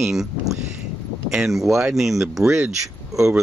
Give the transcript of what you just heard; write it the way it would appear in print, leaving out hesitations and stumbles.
And widening the bridge over